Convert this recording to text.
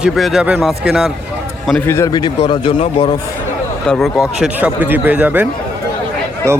পেয়ে যাবেন মাছ কেনার, মানে ফ্রিজার বিটিপ করার জন্য বরফ, তারপর ককশেট সব কিছু পেয়ে যাবেন। তো।